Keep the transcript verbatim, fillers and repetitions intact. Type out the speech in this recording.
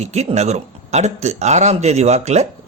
நகரும். அடுத்து ஆறாம் தேதி வாக்கில்.